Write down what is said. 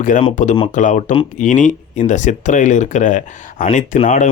கிராம பொதுமக்களாகட்டும், இனி இந்த சித்திரையில் இருக்கிற அனைத்து நாடக.